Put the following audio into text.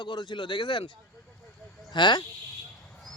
গরু ছিল, দেখেছেন? হ্যাঁ।